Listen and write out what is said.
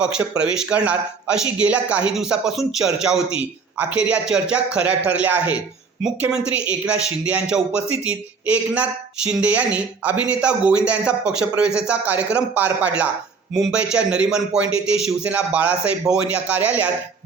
पक्ष प्रवेश करणार अशी गेल्या काही दिवसापासून चर्चा होती. अखेर या चर्चा खऱ्या ठरल्या आहेत. मुख्यमंत्री एकनाथ शिंदे यांच्या उपस्थितीत एकनाथ शिंदे यांनी अभिनेता गोविंदा यांचा पक्षप्रवेशाचा कार्यक्रम पार पाडला. मुंबईच्या नरिमन पॉईंट येथे शिवसेना बाळासाहेब भवन या कार्यालयात.